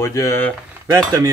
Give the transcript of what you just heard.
Hogy vettem.